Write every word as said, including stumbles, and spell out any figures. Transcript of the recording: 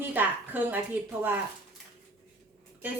ที่กะเครื่องอาทิตย์เพราะว่า